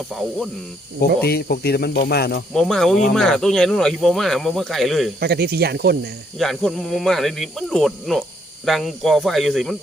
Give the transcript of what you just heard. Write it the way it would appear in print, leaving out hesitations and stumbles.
เฝ้าอ้น ปกติแล้วมันบ่มาเนาะ บ่มา บ่มีมา ตัวใหญ่ตัวน้อยที่บ่มา บ่มาใกล้เลย ปกติสิย้านคนนะ ย้านคนบ่มาเลยนี่ มันโดดเนาะ ดังก่อไฟอยู่สิ มัน